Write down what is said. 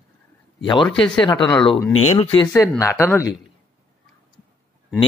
ఎవరు చేసే నటనలు? నేను చేసే నటనలు ఇవి.